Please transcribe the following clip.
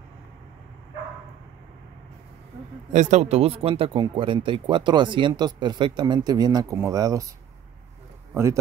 Este autobús cuenta con 44 asientos perfectamente bien acomodados. Ahorita